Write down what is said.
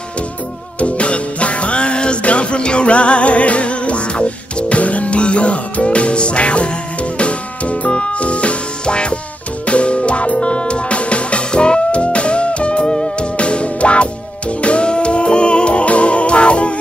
But the fire's gone from your eyes. It's burning me up inside.